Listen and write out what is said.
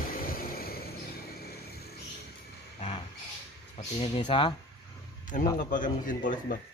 Nah, seperti ini pemirsa. Emang nggak pakai mesin poles, Bang?